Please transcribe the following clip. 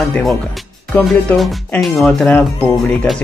Ante Boca, completó en otra publicación.